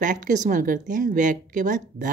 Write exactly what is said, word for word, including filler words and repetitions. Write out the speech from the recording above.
Fact का इस्तेमाल करते हैं, फैक्ट के बाद।